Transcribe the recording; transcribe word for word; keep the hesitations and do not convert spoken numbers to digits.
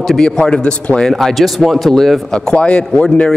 To be a part of this plan. I just want to live a quiet, ordinary